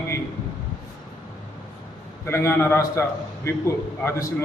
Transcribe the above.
తెలంగాణ రాష్ట్ర విప్ ఆది.